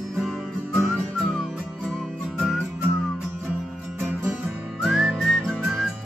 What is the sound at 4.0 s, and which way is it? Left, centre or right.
Music, right.